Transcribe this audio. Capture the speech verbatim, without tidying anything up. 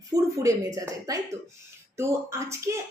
ফুরফুরে মেজাজে, তাই তো? তো আজকে।